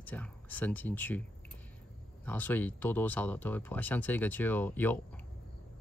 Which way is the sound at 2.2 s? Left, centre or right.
Centre.